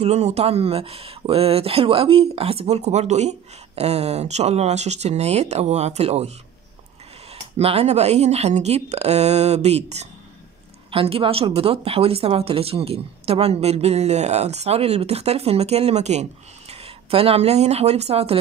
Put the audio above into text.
لون وطعم حلو قوي. هسيبه لكم برده إيه ان شاء الله على شاشة النهايات أو في الاي. معانا بقى إيه هنا، هنجيب بيض. هنجيب 10 بيضات بحوالي 37 جنيه، طبعا بالأسعار اللي بتختلف من مكان لمكان، فأنا عاملاها هنا حوالي ب 37.